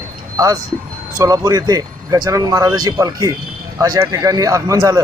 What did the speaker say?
आज सोलापूर येथे गजानन महाराजाची पालखी आज या ठिकाणी आगमन झालं.